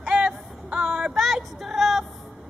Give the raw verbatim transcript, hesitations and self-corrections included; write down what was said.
F, arbeid, draf.